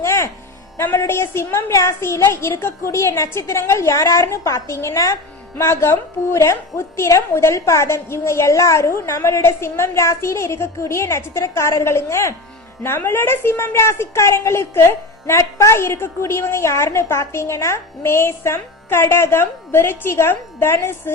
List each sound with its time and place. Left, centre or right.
0.0 s music: left
0.8 s a woman's voice: left